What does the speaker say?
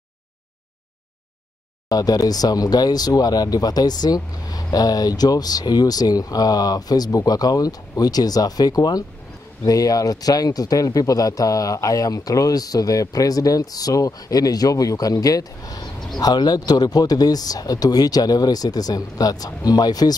There is some guys who are advertising jobs using Facebook account, which is a fake one. They are trying to tell people that I am close to the president, so any job you can get. I would like to report this to each and every citizen that my Facebook